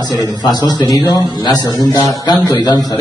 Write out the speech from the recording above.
Ser en fa sostenido, la segunda, canto y danza.